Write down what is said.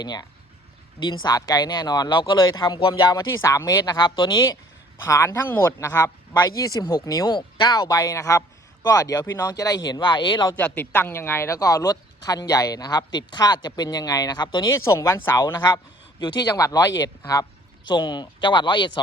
เนี่ย ดินสาดไกลแน่นอน เราก็เลยทำความยาวมาที่ 3 เมตรนะครับ ตัวนี้ผานทั้งหมดนะครับใบ 26 นิ้ว 9 ใบนะครับ ก็เดี๋ยวพี่น้องจะได้เห็นว่าเอ๊ะเราจะติดตั้งยังไง แล้วก็รถคันใหญ่นะครับ ติดคาดจะเป็นยังไงนะครับ ตัวนี้ส่งวันเสาร์นะครับ อยู่ที่จังหวัดร้อยเอ็ดนะครับ ส่งจังหวัดร้อยเอ็ด